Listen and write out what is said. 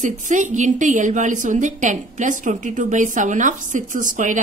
6 into L values வந்து 10 plus 22 by 7 of 6 square.